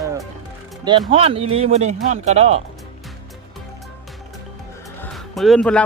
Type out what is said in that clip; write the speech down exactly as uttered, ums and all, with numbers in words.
แดดฮ้อนอีหลีมื้อนี้ฮ้อนกระดอ มื้ออื่นพุ่นละ